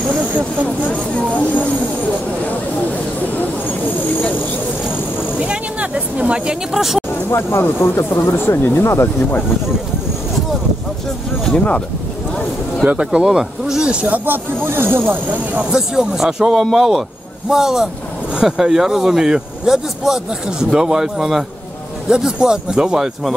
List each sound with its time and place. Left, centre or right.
5.4 s a sound: centre
6.7 s speech: centre
7.2 s speech: left
8.8 s speech: left
11.5 s speech: left
12.9 s speech: centre
13.8 s speech: right
15.7 s speech: centre